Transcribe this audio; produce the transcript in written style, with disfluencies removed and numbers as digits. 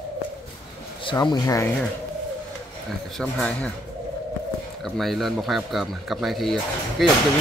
62 ha. Cặp 62 ha. Cặp này lên một hai cặp còm. Cặp này thì cái dòng chân.